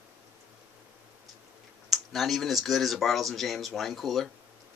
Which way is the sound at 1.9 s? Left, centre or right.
Centre.